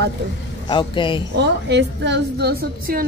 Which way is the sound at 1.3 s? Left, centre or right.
Right.